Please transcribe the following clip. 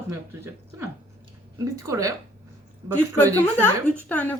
Bakımı yaptıracaktık, değil mi? Gittik oraya. Diş bakımı da 3 tane.